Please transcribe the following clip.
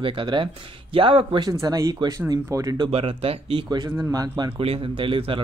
ಬೇಕಾದರೆ ಯಾವ ಕ್ವೆಶನ್ಸನ್ನು ಈ ಕ್ವೆಶನ್ ಇಂಪಾರ್ಟೆಂಟು ಬರುತ್ತೆ, ಈ ಕ್ವೆಶನ್ಸನ್ನು ಮಾರ್ಕ್ ಮಾಡ್ಕೊಳ್ಳಿ ಅಂತ ಹೇಳಿರ್ತಾರಲ್ಲ.